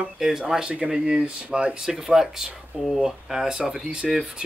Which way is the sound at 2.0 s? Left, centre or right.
Centre.